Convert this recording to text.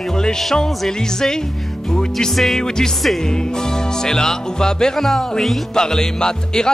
Sur les Champs-Élysées, où tu sais, où tu sais. C'est là où va Bernard, Oui. Par les maths et.